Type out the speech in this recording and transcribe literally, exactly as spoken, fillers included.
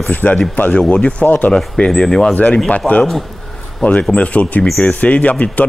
A felicidade de fazer o gol de falta, nós perdemos um a zero, empatamos. Mas começou o time crescer e a vitória.